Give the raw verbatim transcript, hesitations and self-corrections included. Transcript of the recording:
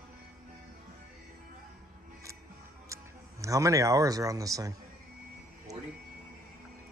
How many hours are on this thing? forty.